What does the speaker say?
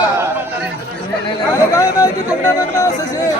मला काय माहिती तुमना मनमा असं शे.